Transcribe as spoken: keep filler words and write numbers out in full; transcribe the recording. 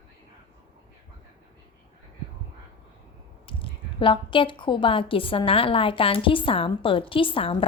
ล็อกเก็ตครูบากฤษณะรายการที่สามเปิดที่สาม